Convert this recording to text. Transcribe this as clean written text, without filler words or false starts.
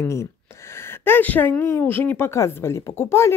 Дальше они уже не показывали, покупали.